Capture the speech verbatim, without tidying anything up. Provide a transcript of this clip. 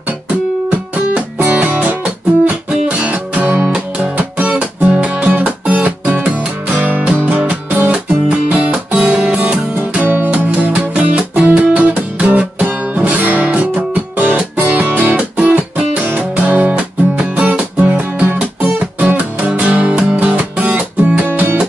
(no speech)